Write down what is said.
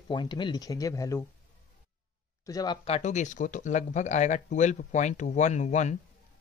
Point में लिखेंगे value. तो जब आप काटोगे इसको तो लगभग आएगा 12.11।